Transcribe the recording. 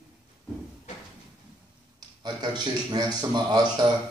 Atagsilhmehsama alha.